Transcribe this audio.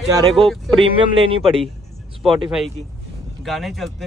बेचारे को प्रीमियम लेनी पड़ी स्पॉटिफाई की, गाने चलते।